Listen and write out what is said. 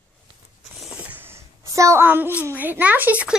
So, now she's cleaning.